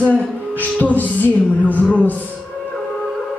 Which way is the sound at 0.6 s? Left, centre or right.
Left.